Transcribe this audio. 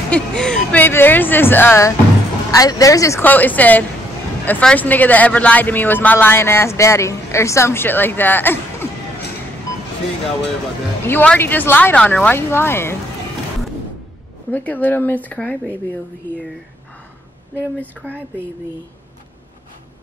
Baby, there's this quote. It said, the first nigga that ever lied to me was my lying ass daddy, or some shit like that. She ain't got to worry about that. You already just lied on her. Why you lying? Look at little Miss Crybaby over here. Little Miss Crybaby.